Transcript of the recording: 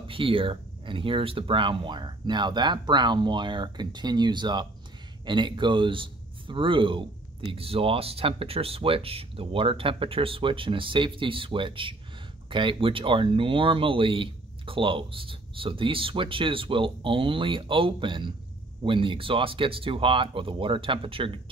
Here, and here's the brown wire. Now that brown wire continues up and it goes through the exhaust temperature switch, the water temperature switch, and a safety switch, okay, which are normally closed. So these switches will only open when the exhaust gets too hot or the water temperature